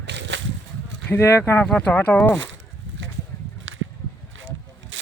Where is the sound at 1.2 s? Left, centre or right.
Left.